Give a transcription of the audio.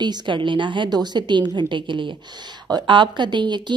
कर लेना है 2 से 3 घंटे के लिए। और आपका दही यकीन।